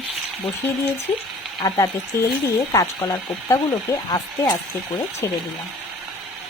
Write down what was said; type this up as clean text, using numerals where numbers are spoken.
বসিয়ে দিয়েছি আর তাতে তেল দিয়ে কাঁচকলার কোপ্তাগুলোকে আস্তে আস্তে করে ছেড়ে দিলাম।